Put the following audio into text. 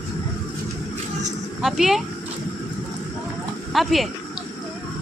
A pie? A pie.